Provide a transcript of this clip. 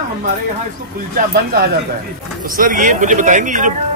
हमारे यहाँ इसको कुलचा बन कहा जाता है। तो सर ये मुझे बताएंगे, ये जो